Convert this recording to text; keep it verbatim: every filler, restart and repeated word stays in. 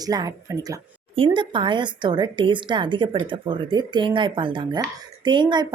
Add பண்ணிக்கலாம். இந்த பாயாசத்தோட டேஸ்ட்டை அதிகப்படுத்த போகிறது தேங்காய் பால் தாங்க. தேங்காய்.